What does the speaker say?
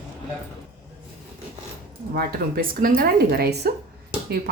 Water వంపేసుకున్నాం కదండి ఇక rice. ఇవి.